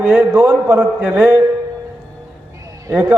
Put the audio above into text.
हे दोन परत केले. एका.